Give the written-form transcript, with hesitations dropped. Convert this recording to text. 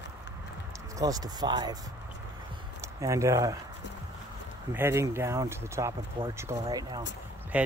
It's close to 5. And I'm heading down to the top of Portugal right now.